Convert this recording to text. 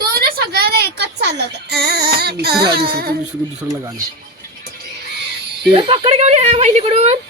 तो ना सगळ्यांना एकच चाललं होतं. दुसरं दुसरं दुसरं दुसरं गाणं ते. पकड घेऊन ये वहिनीकडून.